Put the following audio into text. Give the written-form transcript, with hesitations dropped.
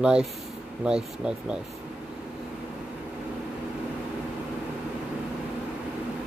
Knife, knife, knife, knife.